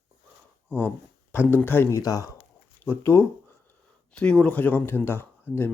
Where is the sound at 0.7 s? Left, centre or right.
Left.